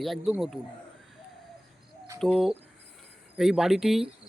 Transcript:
একদম নতুন। তো এই বাড়িটি।